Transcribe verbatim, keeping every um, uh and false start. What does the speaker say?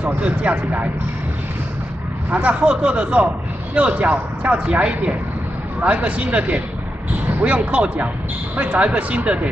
手就架起来。啊，在后坐的时候，右脚翘起来一点，找一个新的点，不用扣脚，会找一个新的点。